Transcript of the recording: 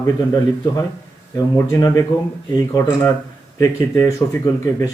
বেদনটা লিপ্ত হয় এবং মর্জিনা বেগম এই ঘটনার প্রেক্ষিতে শফিকুলকে বেশ